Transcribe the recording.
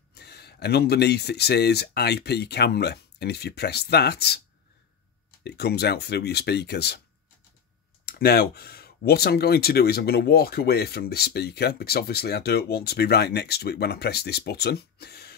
And underneath it says IP camera. And if you press that, it comes out through your speakers. Now, what I'm going to do is I'm going to walk away from this speaker because obviously I don't want to be right next to it when I press this button.